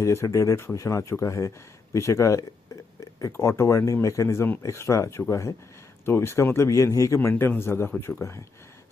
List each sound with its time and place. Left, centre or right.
0.0 s speech: left
7.2 s a man's voice: left